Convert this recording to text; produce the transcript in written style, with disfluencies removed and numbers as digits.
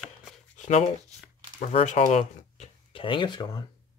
Snubbull, Reverse Holo Kangaskhan.